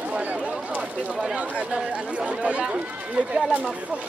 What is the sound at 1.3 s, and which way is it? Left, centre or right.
Speech, right.